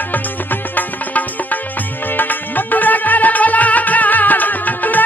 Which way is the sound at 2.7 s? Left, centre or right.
Left.